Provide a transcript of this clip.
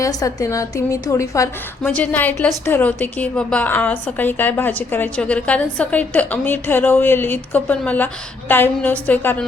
असतात ते ना, ती मी थोडीफार म्हणजे नाईटलाच ठरवते की बाबा सकाळी काय भाजी करायची वगैरे, कारण सकाळी मी ठरवेल इतकं पण मला टाईम नसतो आहे, कारण.